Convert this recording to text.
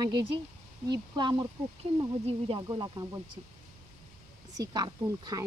ଗେଜି, ଇ ବୁଆ ମୋର୍ ପୁଅ କେନ ହଜି ହୁଜା ଗଲା କାଁ ବୋଲଛେ। ଶିକାର ତୁନ୍ ଖାଏ।